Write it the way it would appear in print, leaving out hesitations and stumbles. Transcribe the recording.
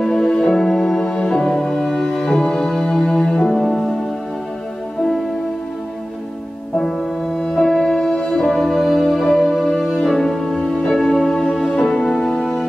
(no speech)